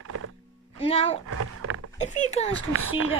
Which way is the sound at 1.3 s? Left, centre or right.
Right.